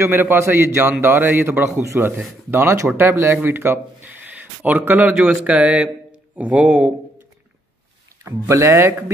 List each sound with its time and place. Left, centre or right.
0.0 s a man's voice: right; by 6.9 s centre
8.5 s speech: right